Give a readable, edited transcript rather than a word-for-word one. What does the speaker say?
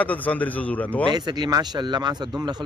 ته د سندرې څه ضرورت و؟ بیسکلی ماشاءالله ما سره دومره.